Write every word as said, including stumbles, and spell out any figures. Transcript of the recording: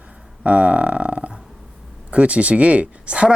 아, 그 지식이 살아.